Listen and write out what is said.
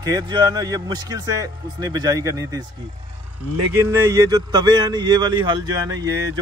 खेत जो है ना ये मुश्किल से उसने बिजाई करनी थी इसकी, लेकिन ये जो तवे हैं ना, ये वाली हल जो है ना, ये जो।